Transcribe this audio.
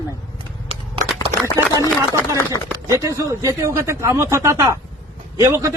નહીં. ભ્રષ્ટાચારની વાતો કરે છે. જે તે વખતે કામો થતા હતા એ વખતે.